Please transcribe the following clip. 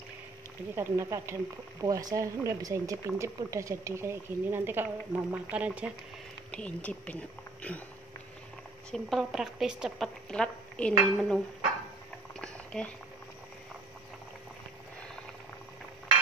Jadi karena keadaan puasa nggak bisa incip-incip, udah jadi kayak gini. Nanti kalau mau makan aja diincipin. Simple, praktis, cepat, kilat ini menu. Oke.